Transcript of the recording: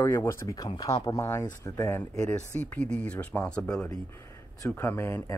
Area was to become compromised, then it is CPD's responsibility to come in and